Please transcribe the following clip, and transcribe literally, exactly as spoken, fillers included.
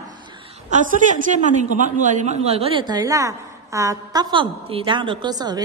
À, xuất hiện trên màn hình của mọi người thì mọi người có thể thấy là à, tác phẩm thì đang được cơ sở.